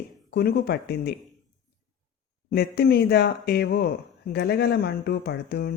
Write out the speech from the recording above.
కునుకు పట్టింది. నెత్తిమీద ఏవో గలగలమంటూ పడుతూ.